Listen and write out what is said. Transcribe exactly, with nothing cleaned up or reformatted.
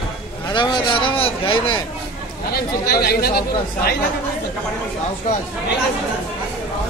आरामात आरामात, घाई नाही. सावकाश सावकाश.